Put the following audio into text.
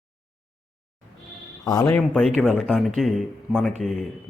ఆలయం పైకి వెళ్ళటానికి మనకి